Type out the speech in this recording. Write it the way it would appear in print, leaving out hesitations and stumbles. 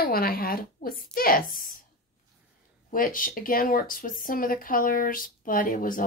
One I had was this, which again works with some of the colors, but it was a